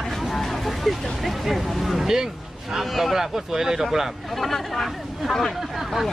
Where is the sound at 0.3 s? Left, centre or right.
Centre.